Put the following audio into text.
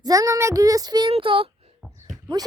Ze mną jak już jest film, to musi.